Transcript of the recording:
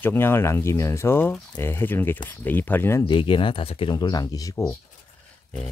적량을 남기면서 해주는 게 좋습니다. 이파리는 4개나 5개 정도를 남기시고.